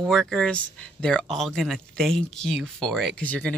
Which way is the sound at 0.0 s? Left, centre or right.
Centre.